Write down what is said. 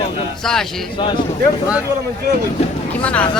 600. किमान 1000.